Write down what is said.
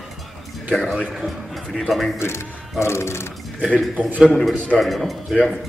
Que agradezco infinitamente es el Consejo Universitario, ¿no? Se llama.